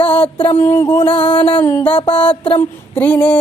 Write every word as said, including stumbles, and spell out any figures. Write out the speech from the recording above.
గాత్రం గుణానందపాత్రం త్రినే.